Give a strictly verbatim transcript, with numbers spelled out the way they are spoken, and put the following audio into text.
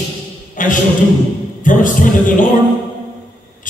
I shall do. Verse twenty, the Lord.